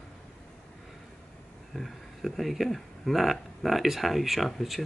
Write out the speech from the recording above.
So there you go. And that is how you sharpen a chisel.